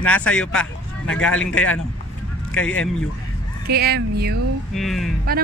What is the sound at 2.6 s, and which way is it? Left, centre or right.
Speech, left.